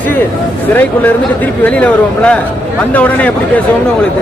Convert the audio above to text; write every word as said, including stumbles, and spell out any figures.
சிறைக்குள்ள இருந்துட்டு திருப்பி வெளியில வருவோம்ல, வந்த உடனே எப்படி பேசுவோம்னு உங்களுக்கு.